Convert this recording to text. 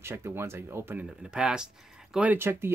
Check the ones I opened in the past. Go ahead and check the